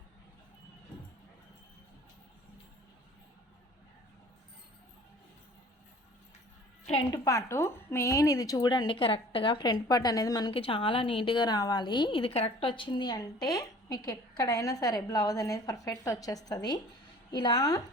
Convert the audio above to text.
Front part main ఇది చూడండి కరెక్ట్గా. ఫ్రంట్ పార్ట్ అనేది మనకి చాలా నీట్గా రావాలి. ఇది కరెక్ట్ వచ్చింది అంటే మీకు ఎక్కడైనా సరే బ్లౌజ్ అనేది పర్ఫెక్ట్ వచ్చేస్తుంది. ఇలా.